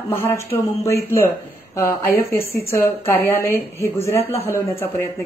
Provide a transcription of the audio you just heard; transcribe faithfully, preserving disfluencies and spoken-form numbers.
महाराष्ट्र मुंबईतलं I F S सीचं कार्यालय हे गुजरातला हलवण्याचा प्रयत्न.